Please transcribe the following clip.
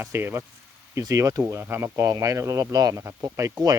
เศษวัอินทรีย์วัตถุนะครับ มากองไว้รอบๆนะครับ พวกใบกล้วย